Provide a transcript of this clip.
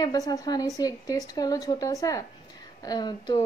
बस आसानी से एक टेस्ट कर लो छोटा सा। तो।